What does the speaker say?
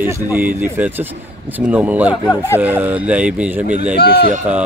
اللي فاتت. نتمنوا من الله يكونوا في اللاعبين، جميع اللاعبين في.